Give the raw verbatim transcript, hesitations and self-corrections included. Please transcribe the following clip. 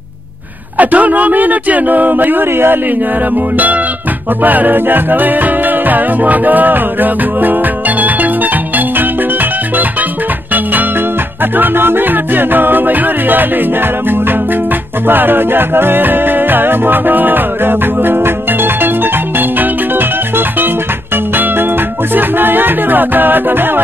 Atono mino tieno mayuri ali nyaramula. Waparo jakawere ayo mwagora buo. Atono mino tieno mayuri ali nyaramula. Waparo jakawere ayo mwagora buo. Usiepna yandi rwaka kanewa.